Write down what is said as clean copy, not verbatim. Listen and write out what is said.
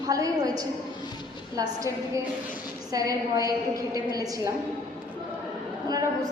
ভালোই হয়েছে। লাস্টের দিকে স্যারের ভয়ে একটু ঘেঁটে ফেলেছিলাম, ওনারা।